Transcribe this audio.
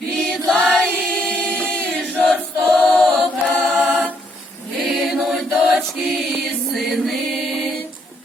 Підла і жорстока, гинуть дочки і сини.